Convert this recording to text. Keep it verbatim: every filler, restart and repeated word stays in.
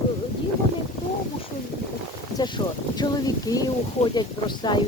Діло не в тому, що це що, чоловіки уходять, бросають.